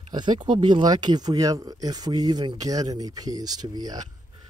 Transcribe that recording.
I think we'll be lucky if we even get any peas to be